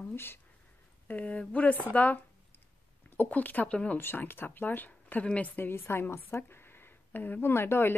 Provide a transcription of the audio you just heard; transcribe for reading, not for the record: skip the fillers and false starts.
Burası da okul kitaplarından oluşan kitaplar. Tabii Mesnevi'yi saymazsak. Bunları da öyle.